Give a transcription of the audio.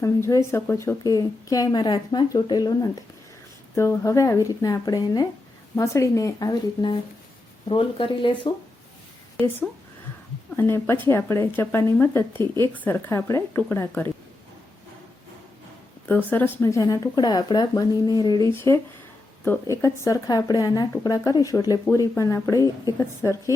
તમે જોઈ શકો છો કે ક્યાંય મારા હાથમાં ચોટેલો નથી. તો હવે આવી રીતના આપણે એને મસળીને આવી રીતના રોલ કરી લેશું અને પછી આપણે ચપ્પાની મદદથી એક સરખા આપણે ટુકડા કરી. તો સરસ મજાના ટુકડા આપણા બનીને રેડી છે. તો એક જ સરખા આપણે આના ટુકડા કરીશું એટલે પૂરી પણ આપણે એક જ સરખી.